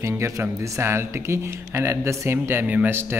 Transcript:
Finger from this Alt key, and at the same time you must